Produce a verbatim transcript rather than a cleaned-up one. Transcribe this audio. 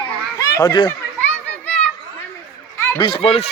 Hadi. Biz balık.